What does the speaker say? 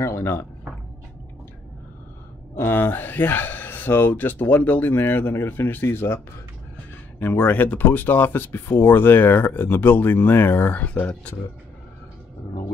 Apparently not. Yeah, so just the one building there, then I got to finish these up. And where I had the post office before there, and the building there, that, I don't know.